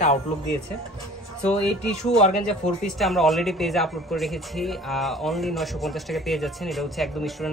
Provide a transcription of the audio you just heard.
Outlook দিয়েছে। So এই tissue organza 4 পিসটা আমরা অলরেডি পেজে আপলোড করে রেখেছি, অনলি 950 টাকা পেয়ে যাচ্ছেন। এটা হচ্ছে একদম স্টুডেন্ট।